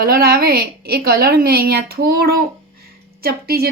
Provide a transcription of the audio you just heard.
Colour આવે એ colour મેં અહીંયા થોડો ચપટી.